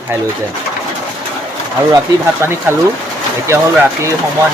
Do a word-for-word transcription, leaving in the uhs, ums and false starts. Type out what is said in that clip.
খাই লৈছে। আৰু ৰাতি ভাত পানী খালোঁ। এতিয়া হ'ল ৰাতিৰ সময়।